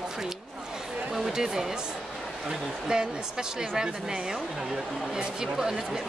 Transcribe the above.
Cream. When we do this, then especially around the nail, yeah, if you put a little bit.